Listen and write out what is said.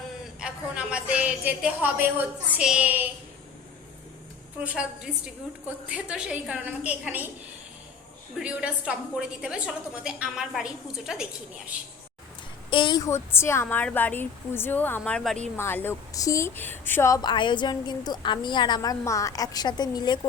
এখন আমাদের যেতে হবে হচ্ছে প্রসাদ ডিস্ট্রিবিউট করতে, তো সেই কারণে আমাকে এখানেই ভিডিওটা স্টপ করে দিতে হবে। চলো তোমাদের আমার বাড়ির পুজোটা দেখিয়ে নিয়ে আসি। এই হচ্ছে আমার বাড়ির পুজো, আমার বাড়ির মা লক্ষ্মী। সব আয়োজন কিন্তু আমি আর আমার মা একসাথে মিলে।